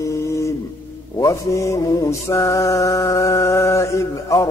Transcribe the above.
وَفِي مُوسَىٰ إِذْ.